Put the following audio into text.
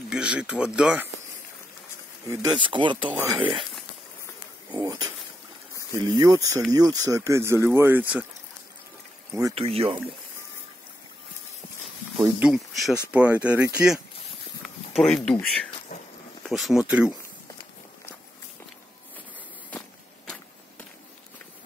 Бежит вода, видать, с квартала Г. Вот. И льется, льется, опять заливается в эту яму. Пойду сейчас по этой реке пройдусь, посмотрю.